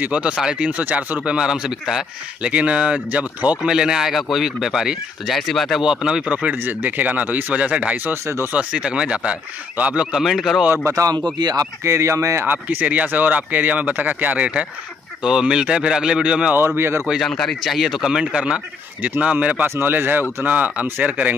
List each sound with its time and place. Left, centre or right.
0.0 s speech: centre
2.4 s speech: right
3.7 s speech: centre
5.8 s speech: centre
6.5 s speech: right
10.1 s speech: centre
10.9 s speech: right
11.8 s speech: right
12.4 s speech: right; by 16.5 s centre
16.5 s speech: right
17.2 s speech: centre
18.2 s speech: centre
19.6 s speech: right